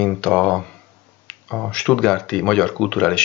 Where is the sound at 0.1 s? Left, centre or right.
Left.